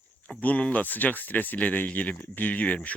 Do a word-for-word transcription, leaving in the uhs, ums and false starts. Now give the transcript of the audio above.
Bununla sıcak stresiyle de ilgili bilgi vermiş.